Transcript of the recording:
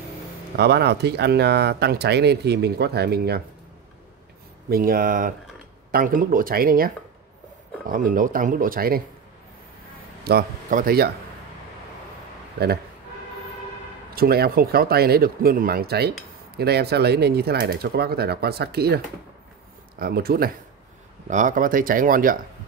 Đó, bác nào thích ăn tăng cháy lên thì mình có thể mình tăng cái mức độ cháy này nhé. Đó, mình nấu tăng mức độ cháy này. Rồi, các bác thấy chưa? Đây này. Chung là em không khéo tay lấy được nguyên một mảng cháy, nhưng đây em sẽ lấy lên như thế này để cho các bác có thể là quan sát kỹ này. Một chút này. Đó, các bác thấy cháy ngon chưa?